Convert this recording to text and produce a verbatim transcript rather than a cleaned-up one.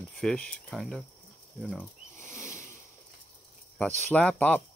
Fish, kind of, you know. But slap up.